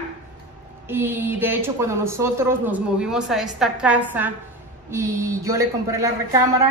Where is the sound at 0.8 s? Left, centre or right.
Centre.